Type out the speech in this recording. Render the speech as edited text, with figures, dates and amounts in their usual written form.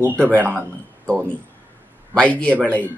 കൂട്ടുവേണമെന്ന് തോന്നി. വൈകിയ വേളയിൽ.